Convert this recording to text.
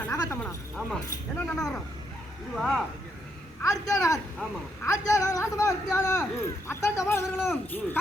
நாகத்தம்மனா? ஆமா. என்ன நன்னகரம்? இதுவா? ஆர்கே நகர். ஆமா. ஆர்கே நகர் வாசமா இருக்கியால அத்தனை தபாலவர்களும்.